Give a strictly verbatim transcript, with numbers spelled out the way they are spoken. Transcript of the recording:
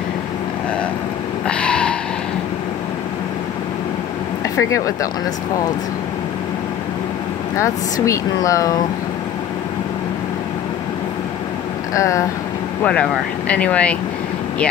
Uh, I forget what that one is called. Not Sweet and Low. Uh, whatever. Anyway, yeah.